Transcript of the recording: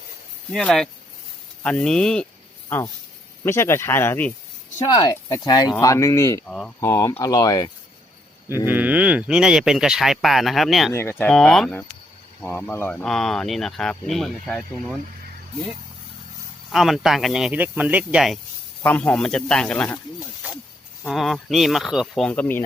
นี่อะไร อันนี้อ้าวไม่ใช่กระชายเหรอครับพี่ ใช่กระชาย อ๋อ พันธุ์นึงนี่ อ๋อ หอมอร่อย อือหือนี่น่าจะเป็นกระชายป่านะครับ เนี่ย นี่กระชาย หอม ป่านะหอมอร่อยนะ อ๋อนี่นะครับ นี่เหมือนกระชายตรงนู้นนี่ อ้าวมันต่างกันยังไงพี่เล็กมันเล็กใหญ่ ความหอมมันจะต่างกันนะฮะอ๋อนี่มะเขือพวงก็มีนะ